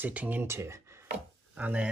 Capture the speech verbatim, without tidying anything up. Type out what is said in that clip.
Sitting into. And then